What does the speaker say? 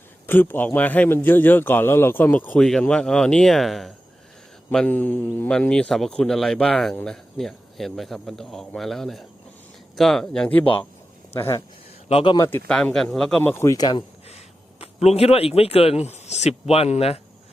พรึบออกมาให้มันเยอะๆก่อนแล้วเราก็มาคุยกันว่าอ๋อเนี่ย มันมีสรรพคุณอะไรบ้างนะเนี่ยเห็นไหมครับมันจะออกมาแล้วเนี่ย ก็อย่างที่บอกนะฮะเราก็มาติดตามกันแล้วก็มาคุยกัน ลุงคิดว่าอีกไม่เกิน10วันนะ